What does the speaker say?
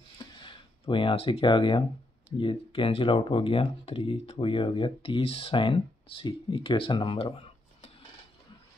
तो यहाँ से क्या आ गया, ये कैंसिल आउट हो गया 3, तो ये हो गया 30 sine C, equation number 1।